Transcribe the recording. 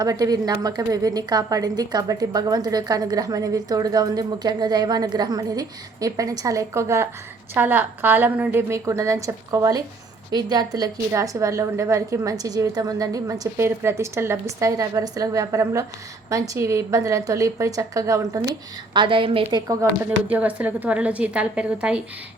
కాబట్టి వీరి నమ్మకమే వీరిని కాపాడింది. కాబట్టి భగవంతుడి యొక్క అనుగ్రహం అనేది వీరి తోడుగా ఉంది. ముఖ్యంగా దైవానుగ్రహం అనేది మీ పైన చాలా ఎక్కువగా చాలా కాలం నుండి మీకు ఉన్నదని చెప్పుకోవాలి. విద్యార్థులకి ఈ రాశి వారిలో ఉండేవారికి మంచి జీవితం ఉందండి. మంచి పేరు ప్రతిష్టలు లభిస్తాయి. వ్యాపారస్తులకు వ్యాపారంలో మంచి ఇబ్బందులను తొలగిపోయి చక్కగా ఉంటుంది. ఆదాయం అయితే ఎక్కువగా ఉంటుంది. ఉద్యోగస్తులకు త్వరలో జీతాలు పెరుగుతాయి.